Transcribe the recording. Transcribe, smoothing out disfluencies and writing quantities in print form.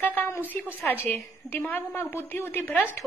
काम उसी को साझे, दिमाग उमाग बुद्धि उद्धि भ्रष्ट।